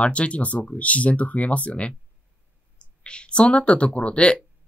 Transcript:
HIT もすごく自然と増えますよね。そうなったところで、